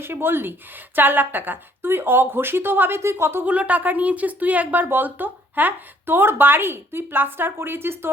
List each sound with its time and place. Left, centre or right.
0.0 s speech: right
3.0 s speech: right
3.4 s speech: right